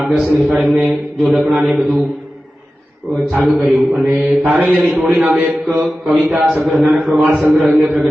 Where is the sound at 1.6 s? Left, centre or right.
Centre.